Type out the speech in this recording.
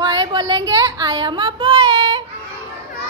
Boy बोलेंगे I am a boy.